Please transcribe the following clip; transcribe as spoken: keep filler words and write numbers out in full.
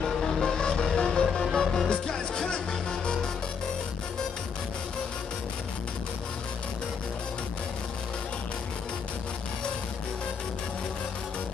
This guy's killing me.